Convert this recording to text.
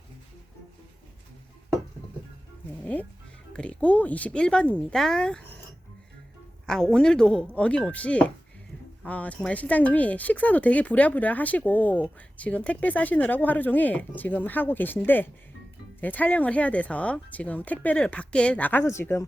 네. 그리고 21번입니다. 아, 오늘도 어김없이 정말 실장님이 식사도 되게 부랴부랴 하시고 지금 택배 싸시느라고 하루 종일 지금 하고 계신데, 제가 촬영을 해야 돼서 지금 택배를 밖에 나가서 지금.